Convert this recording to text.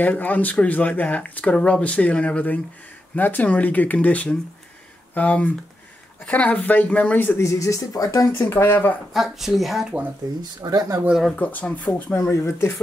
It unscrews like that. It's got a rubber seal and everything, and that's in really good condition. I kind of have vague memories that these existed, but I don't think I ever actually had one of these. I don't know whether I've got some false memory of a